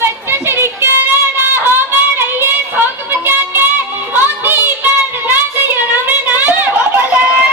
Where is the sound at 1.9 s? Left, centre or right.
Right.